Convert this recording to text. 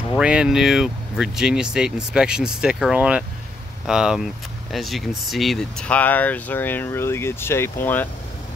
Brand new Virginia State inspection sticker on it. As you can see, the tires are in really good shape on it.